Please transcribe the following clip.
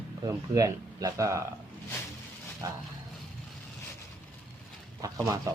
เพิ่มเพื่อนแล้วก็ ทักเข้ามาสอบ